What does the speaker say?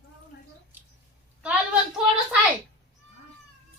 कालवण थोडंच आहे.